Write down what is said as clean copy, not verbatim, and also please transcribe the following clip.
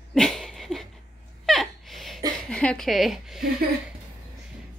Okay.